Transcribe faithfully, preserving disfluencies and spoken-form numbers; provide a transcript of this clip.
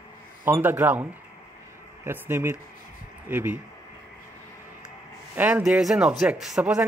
On the ground, let's name it A B, and there is an object. Suppose.